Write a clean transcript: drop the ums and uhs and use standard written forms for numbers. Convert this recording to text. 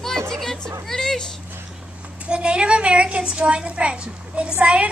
Fight against the British? The Native Americans joined the French. They decided